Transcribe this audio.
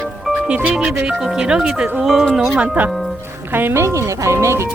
비둘기도 있고 기러기도. 오, 너무 많다. 갈매기네, 갈매기.